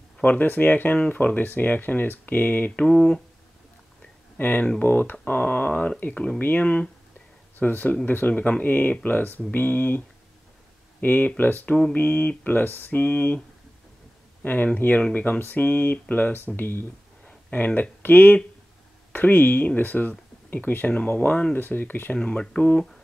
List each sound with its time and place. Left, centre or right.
0.2 s speech: left
2.7 s a sound: centre
4.4 s speech: left
14.4 s speech: left
22.1 s speech: centre